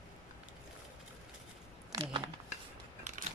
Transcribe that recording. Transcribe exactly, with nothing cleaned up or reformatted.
Ayan.